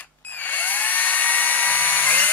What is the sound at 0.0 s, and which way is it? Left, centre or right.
Drill, left.